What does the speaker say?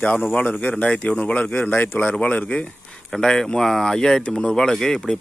600 ரூபாயில் இருக்குது, 2700 ரூபாயில் இருக்குது, 2900 ரூபாயில் இருக்குது, 5300 ரூபாயில் இருக்குது. இப்படி.